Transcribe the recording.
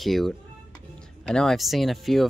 Cute. I know I've seen a few of